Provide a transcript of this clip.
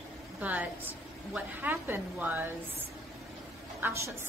But what happened was, I'll